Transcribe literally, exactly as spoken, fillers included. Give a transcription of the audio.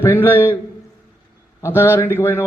పెండ్లై అత్తగారింటికి పోయిన.